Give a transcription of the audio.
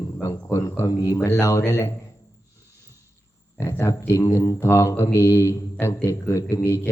บางคนก็มีเหมือนเรานั่นแหละ ทรัพย์สินเงินทองก็มีตั้งแต่เกิดก็มีแค่